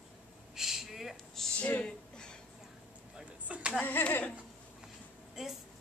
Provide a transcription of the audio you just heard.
十。十。 Like this. This.